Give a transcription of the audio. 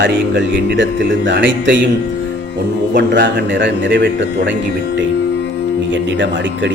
காரியங்கள் என்னிடத்திலிருந்து அனைத்தையும் ஒவ்வொன்றாக நிறைவேற்றத் தொடங்கிவிட்டேன். நீ என்னிடம் அடிக்கடி.